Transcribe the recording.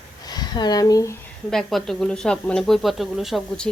আর আমি ব্যাগপত্রগুলো সব, মানে বইপত্রগুলো সব গুছিয়ে।